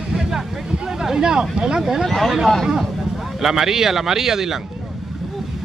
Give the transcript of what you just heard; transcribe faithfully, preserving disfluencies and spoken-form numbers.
Adelante, adelante. La amarilla, la amarilla, Dylan.